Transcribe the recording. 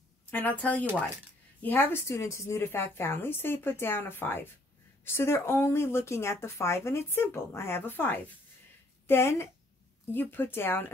And I'll tell you why. You have a student who's new to Fact Family, so you put down a 5. So they're only looking at the 5, and it's simple. I have a 5. Then you put down